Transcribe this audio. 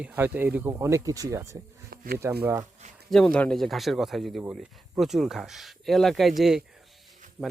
হয়তো এরকম অনেক কিছুই আছে যেটা আমরা, যেমন ধরেন এই যে ঘাসের কথাই যদি বলি, প্রচুর ঘাস এলাকায়, যে মানে।